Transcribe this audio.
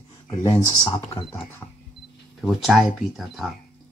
फिर लेंस साफ करता था, फिर वो चाय पीता था।